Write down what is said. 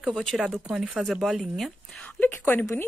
Que eu vou tirar do cone e fazer bolinha. Olha que cone bonito.